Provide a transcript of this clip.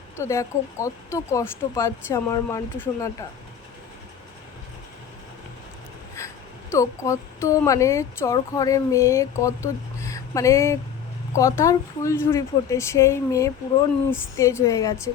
তো দেখো কত কষ্ট পাচ্ছে আমার মান্টু সোনাটা। তো কত মানে চরখরে মেয়ে, কত মানে কথার ফুলঝুরি ফোটে, সেই মেয়ে পুরো নিস্তেজ হয়ে গেছে।